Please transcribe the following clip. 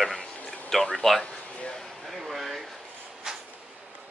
Don't reply. Yeah. Anyway.